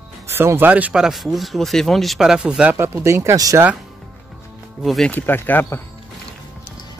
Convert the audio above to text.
São vários parafusos que vocês vão desparafusar para poder encaixar. Eu vou vir aqui para a capa.